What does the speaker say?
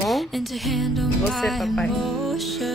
Bom? Você, papai?